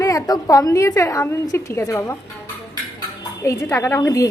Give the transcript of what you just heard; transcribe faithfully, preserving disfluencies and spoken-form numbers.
এত কম নিয়েছে। আমি বলছি ঠিক আছে বাবা, এই যে টাকাটা আমাকে দিয়ে।